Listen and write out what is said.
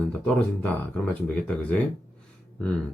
떨어진다. 그런 말 좀 되겠다, 그지?